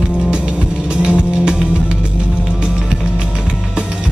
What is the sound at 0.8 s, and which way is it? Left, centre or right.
Music, right.